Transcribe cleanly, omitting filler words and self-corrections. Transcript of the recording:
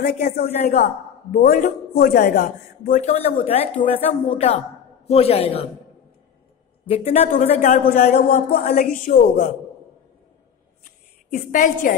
कैसा हो जाएगा? बोल्ड हो जाएगा। बोल्ड का मतलब होता है थोड़ा सा मोटा हो जाएगा, देखते ना, थोड़ा सा डार्क हो जाएगा, वो आपको अलग ही शो होगा। Spell check.